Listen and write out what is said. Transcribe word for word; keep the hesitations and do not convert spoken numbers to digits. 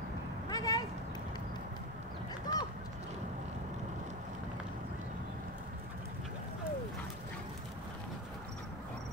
Come on, guys. Let's go.